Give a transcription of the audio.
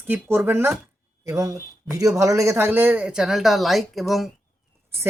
skip করবেন না এবং ভিডিও ভালো লেগে থাকলে চ্যানেলটা লাইক এবং